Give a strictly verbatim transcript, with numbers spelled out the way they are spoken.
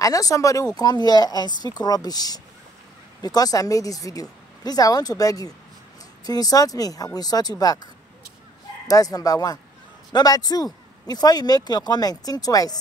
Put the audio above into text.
I know somebody will come here and speak rubbish because I made this video. Please, I want to beg you. If you insult me, I will insult you back. That's number one. Number two, before you make your comment, think twice.